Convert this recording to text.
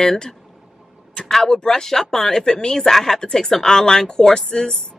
I would brush up on if it means that I have to take some online courses.